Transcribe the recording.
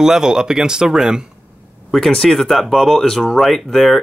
Level up against the rim, we can see that that bubble is right there.